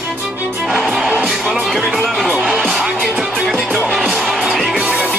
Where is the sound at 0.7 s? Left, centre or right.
Centre.